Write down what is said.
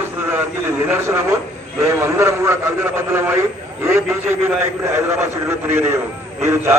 ఇది నిదర్శనము. మేమందరం కూడా కంకణబద్ధులమై ఏ బీజేపీ నాయకుడిని హైదరాబాద్ సిటీలో తిరగనీయము. మీరు.